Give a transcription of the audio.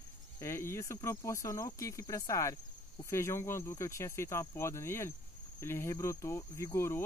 E isso proporcionou o que aqui para essa área? O feijão guandu, que eu tinha feito uma poda nele, ele rebrotou vigoroso.